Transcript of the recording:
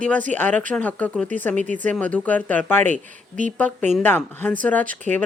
आदिवासी आरक्षण हक्क कृती समितीचे मधुकर तळपाडे, दीपक पेंदाम, हंसराज खेवरे.